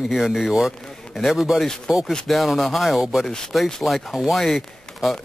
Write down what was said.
Here in New York, and everybody's focused down on Ohio, but as states like Hawaii